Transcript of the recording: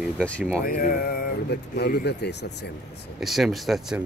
Da Simotti. Ma Liberté è stato sempre. È sempre stato sempre.